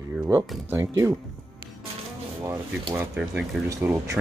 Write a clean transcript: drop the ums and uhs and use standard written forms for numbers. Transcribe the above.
You're welcome. Thank you. A lot of people out there think they're just little